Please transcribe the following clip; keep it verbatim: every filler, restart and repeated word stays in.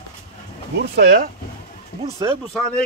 Bursa'ya Bursa'ya bu sahneye.